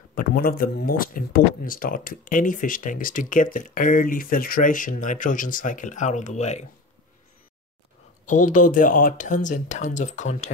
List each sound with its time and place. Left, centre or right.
0.1 s speech: left
8.3 s speech: left